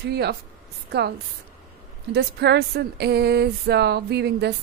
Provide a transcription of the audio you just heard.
Three of Skulls. This person is viewing this.